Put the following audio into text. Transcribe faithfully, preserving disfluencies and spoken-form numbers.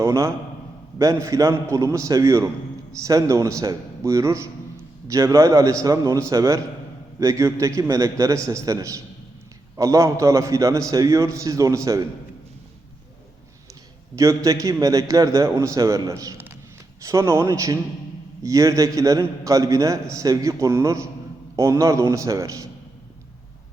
Ona ben filan kulumu seviyorum, sen de onu sev buyurur. Cebrail aleyhisselam da onu sever ve gökteki meleklere seslenir. Allahu Teala filanı seviyor, siz de onu sevin. Gökteki melekler de onu severler. Sonra onun için yerdekilerin kalbine sevgi konulur, onlar da onu sever.